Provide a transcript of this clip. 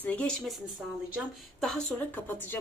Geçmesini sağlayacağım. Daha sonra kapatacağım.